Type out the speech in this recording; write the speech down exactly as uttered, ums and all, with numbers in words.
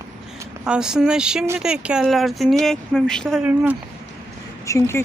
Aslında şimdi de ekerlerdi. Niye ekmemişler bilmem. Çünkü